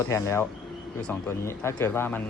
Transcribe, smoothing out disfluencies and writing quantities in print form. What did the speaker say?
แทนแล้วคือ 2 ตัวนี้ ถ้าเกิดว่ามัน